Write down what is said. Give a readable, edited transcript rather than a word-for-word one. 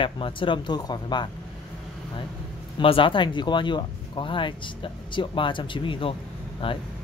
Đẹp mà chất âm thôi khỏi phải bàn. Đấy. Mà giá thành thì có bao nhiêu ạ? Có 2.390.000 thôi. Đấy.